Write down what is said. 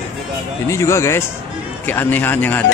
Ini juga guys, keanehan yang ada.